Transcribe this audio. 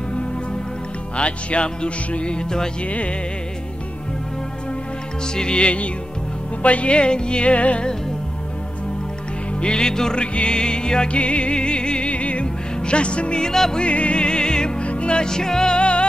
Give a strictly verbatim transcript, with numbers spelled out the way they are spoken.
Очам души твоей сиренью упоенье и литургия гимн жасминовым ночам.